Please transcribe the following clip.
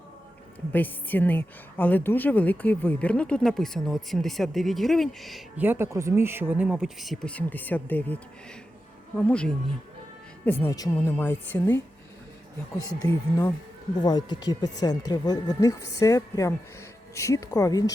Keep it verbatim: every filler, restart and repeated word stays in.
Без ціни, але дуже великий вибір. Ну, тут написано от сімдесят дев'ять гривень. Я так розумію, що вони, мабуть, всі по сімдесят дев'ять. А може і ні. Не знаю, чому немає ціни. Якось дивно. Бувають такі епіцентри. В одних все прям чітко, а в інших